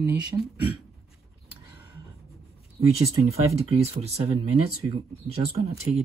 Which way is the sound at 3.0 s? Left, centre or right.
Centre.